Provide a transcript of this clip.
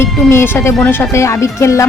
একটু মেয়ের সাথে বোনের সাথে আবির খেললাম।